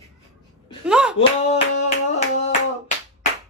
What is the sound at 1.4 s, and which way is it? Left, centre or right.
Hands, left.